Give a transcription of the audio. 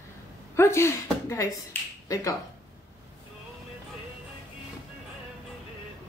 Ok, guys, let's go.